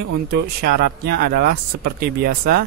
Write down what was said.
Untuk syaratnya adalah seperti biasa.